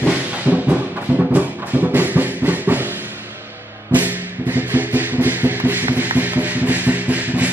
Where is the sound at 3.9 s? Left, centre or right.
Right.